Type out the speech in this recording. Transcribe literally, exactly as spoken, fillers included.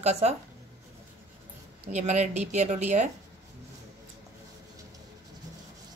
हल्का सा ये मैंने डीप येलो लिया है।